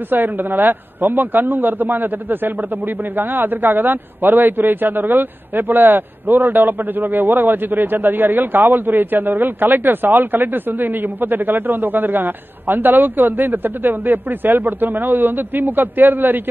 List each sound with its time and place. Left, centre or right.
0.1 s a man's voice: right